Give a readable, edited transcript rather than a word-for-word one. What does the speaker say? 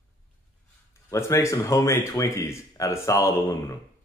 Let's make some homemade Twinkies out of solid aluminum.